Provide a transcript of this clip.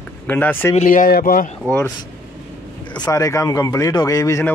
गंडासे भी लिया है आप और सारे काम कंप्लीट हो गए। भी इसने।